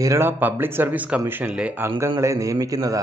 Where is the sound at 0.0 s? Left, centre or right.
Right; by 1.8 s centre.